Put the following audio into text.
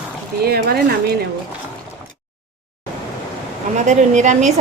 দিয়ে এবারে নামিয়ে নেব। আমাদের নিরামিষ।